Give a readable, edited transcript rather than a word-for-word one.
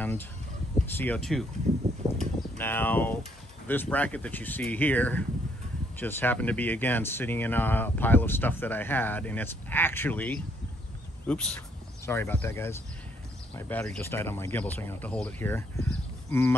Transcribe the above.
CO2. Now, this bracket that you see here just happened to be, again, sitting in a pile of stuff that I had, and it's actually, oops, sorry about that, guys. My battery just died on my gimbal, so I'm gonna have to hold it here.